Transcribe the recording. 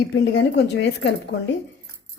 పిండి కానీ కొంచెం వేసి కలుపుకోండి.